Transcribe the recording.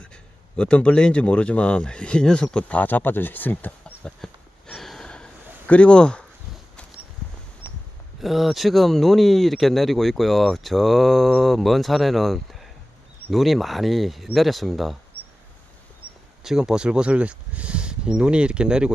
어떤 벌레인지 모르지만 이 녀석도 다 자빠져 있습니다. 그리고 지금 눈이 이렇게 내리고 있고요. 저 먼 산에는 눈이 많이 내렸습니다. 지금 보슬보슬 눈이 이렇게 내리고.